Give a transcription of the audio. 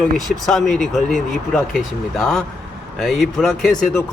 여기 14mm 걸린 이 브라켓입니다. 이 브라켓에도.